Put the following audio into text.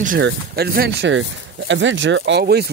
Adventure, adventure, adventure always.